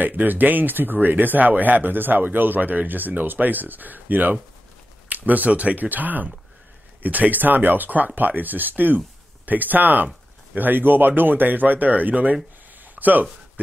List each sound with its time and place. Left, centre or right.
0.0 s speech: right